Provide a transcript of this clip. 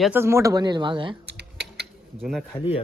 याचाच मोठं बनेल माग. जुना खाली आहे.